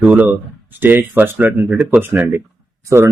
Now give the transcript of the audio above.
2లో stage first లో ఉన్నటువంటి క్వశ్చన్ అండి. సో